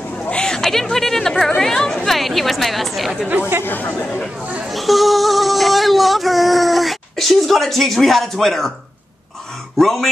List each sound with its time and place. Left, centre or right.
0.3 s chatter: centre
1.6 s a woman's voice: centre
2.0 s chatter: centre
3.3 s speech: right
3.6 s speech: left
4.6 s a sound: centre
9.8 s speech: centre